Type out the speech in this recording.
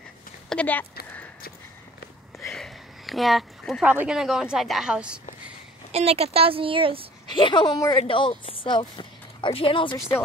Look at that. Yeah, we're probably gonna go inside that house. In like 1,000 years. Yeah, when we're adults, so our channels are still